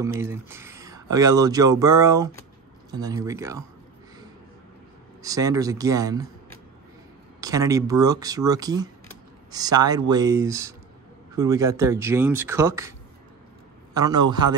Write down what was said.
Amazing. We got a little Joe Burrow. And then here we go. Sanders again. Kennedy Brooks, rookie. Sideways. Who do we got there? James Cook. I don't know how they